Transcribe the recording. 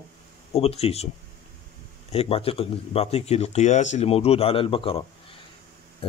وبتقيسه هيك، بعطيك القياس اللي موجود على البكرة.